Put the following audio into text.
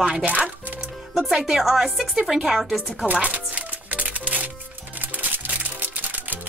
Blind bag. Looks like there are 6 different characters to collect.